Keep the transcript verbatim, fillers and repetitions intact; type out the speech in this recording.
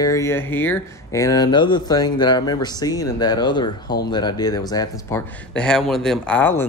Area here. And another thing that I remember seeing in that other home that I did that was Athens Park, they had one of them island.